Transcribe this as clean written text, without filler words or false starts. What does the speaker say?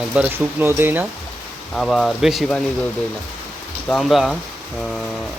একবারে শুকনো দেই না, আবার বেশি পানি দেই না। তো আমরা।